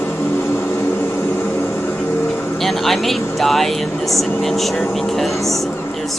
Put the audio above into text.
And I may die in this adventure because there's